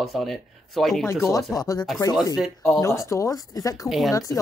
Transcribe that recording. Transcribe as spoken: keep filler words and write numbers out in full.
On it, so I needed to Oh my God, source it. Papa, that's I sourced crazy. it all No up. stores? Is that cuckoo And nutsy?